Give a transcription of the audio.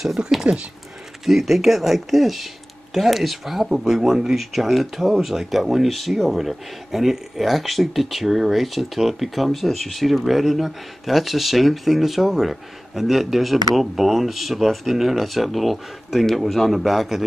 Look at this. They get like this. That is probably one of these giant toes like that one you see over there. And it actually deteriorates until it becomes this. You see the red in there? That's the same thing that's over there. And there's a little bone that's left in there. That's that little thing that was on the back of the